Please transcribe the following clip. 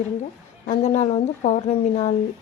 இருங்க. அந்த நாள் வந்து பௌர்ணமி நாள்.